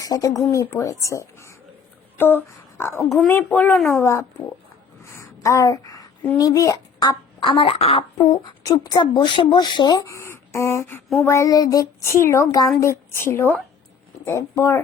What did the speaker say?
সাথে ঘুমিয়ে পড়েছে। তো ঘুমিয়ে পড়লো নোভা আপু। আর নিবি আমার আপু চুপচাপ বসে বসে মোবাইলে দেখছিল, গান দেখছিল। তারপর।